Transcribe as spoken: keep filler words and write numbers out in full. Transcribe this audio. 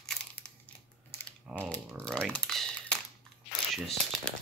Alright. Just